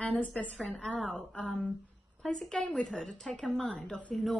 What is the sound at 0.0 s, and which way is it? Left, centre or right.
A woman's voice, centre.